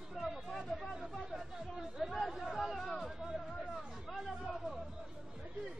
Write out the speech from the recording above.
Μπράβο, πάμε, πάμε, πάμε. Ενέργεια, άλλα, μπράβο. Εκεί.